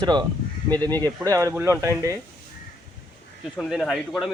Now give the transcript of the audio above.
మీకు ఎప్పుడు అవైలబుల్లో ఉంటాయండి. చూసుకోండి, దీని హైట్ కూడా.